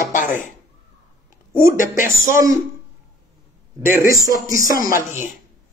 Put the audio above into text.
Apparaît où des personnes, des ressortissants maliens.